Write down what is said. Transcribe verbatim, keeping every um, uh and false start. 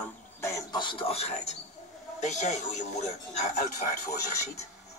Bij een passend afscheid. Weet jij hoe je moeder haar uitvaart voor zich ziet?